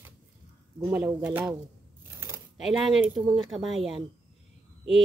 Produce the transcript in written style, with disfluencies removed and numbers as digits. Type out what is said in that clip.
Gumalaw-galaw. Kailangan ito mga kabayan,